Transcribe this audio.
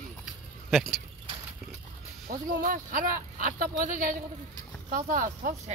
কত কি ওমা 8:30 আছে, কত চাচা সব।